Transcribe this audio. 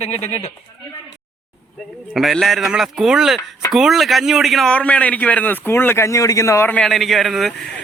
കണ്ടോ, എല്ലാവരും നമ്മളെ സ്കൂളിൽ കഞ്ഞി കുടിക്കുന്ന ഓർമ്മയാണ് എനിക്ക് വരുന്നത്. സ്കൂളിൽ കഞ്ഞി കുടിക്കുന്ന ഓർമ്മയാണ് എനിക്ക് വരുന്നത്.